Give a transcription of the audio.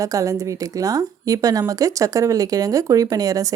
கலந்து விட்டுக்கலாம். இப்போ நமக்கு சக்கரவள்ளி கிழங்கு குழி பணியாரம்.